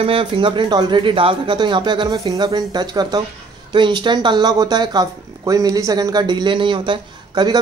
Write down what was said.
मैं fingerprint already डाल रखा, तो यहाँ पे अगर मैं फिंगरप्रिंट टच करता हूँ तो इंस्टेंट अनलॉक होता है, कोई मिली सेकंड का डिले नहीं होता है। कभी कभी।